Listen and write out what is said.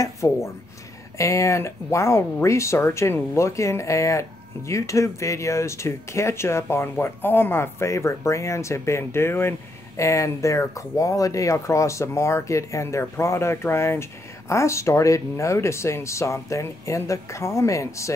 Platform. And while researching, looking at YouTube videos to catch up on what all my favorite brands have been doing and their quality across the market and their product range, I started noticing something in the comment